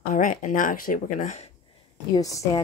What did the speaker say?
All right, and now actually we're gonna use Stan.